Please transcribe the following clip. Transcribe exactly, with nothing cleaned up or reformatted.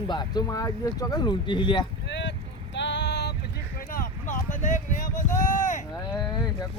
બાચો માં આ દિવસ ચોકન લૂંટી લ્યા. એ તુતા પછી કોઈના હાથમાં આપે નહીં કે નહીં આપે નહીં. એ.